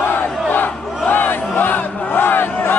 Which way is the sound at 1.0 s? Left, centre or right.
Left.